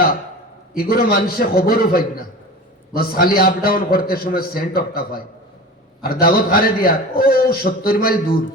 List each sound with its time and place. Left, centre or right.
0.7 s a man's voice: left